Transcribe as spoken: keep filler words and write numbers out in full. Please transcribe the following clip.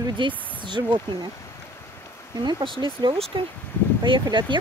Людей с животными. И мы пошли с Левушкой, поехали, отъехали.